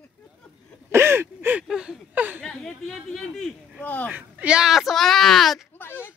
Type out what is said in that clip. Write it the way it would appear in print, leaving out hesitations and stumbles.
Ya, Yeti, Yeti, Yeti. Ya, semangat.